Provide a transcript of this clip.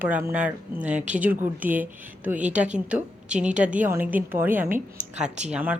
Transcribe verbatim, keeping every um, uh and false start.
আপনার খেজুর গুড় দিয়ে। তো এটা কিন্তু চিনিটা দিয়ে অনেক দিন পরে আমি খাচ্ছি। আমার।